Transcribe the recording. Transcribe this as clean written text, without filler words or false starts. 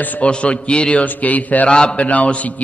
Ως ο Κύριος και η θεράπαινα ως η.